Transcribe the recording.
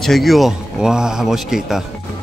재규어, 와, 멋있게 있다.